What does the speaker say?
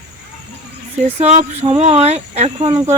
সেসব সময় এখন।